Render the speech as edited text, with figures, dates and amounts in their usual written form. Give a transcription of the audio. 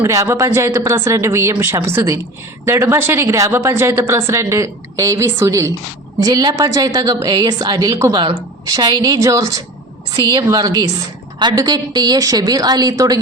ഗ്രാമപഞ്ചായത്ത് president VM Shamsuddin, Nedumbassery ഗ്രാമപഞ്ചായത്ത് president AV Sunil, ജില്ലാ പഞ്ചായത്ത് അംഗം AS Anilkumar, Shiny George, CM Varghese, advocate TA Shabeer Ali തുടങ്ങിയ.